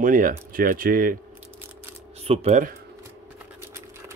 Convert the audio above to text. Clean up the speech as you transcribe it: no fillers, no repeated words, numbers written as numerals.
România, ceea ce e super.